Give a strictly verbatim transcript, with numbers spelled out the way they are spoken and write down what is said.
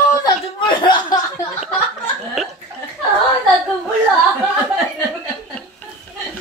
나 눈물 나. 아, 나 눈물 나.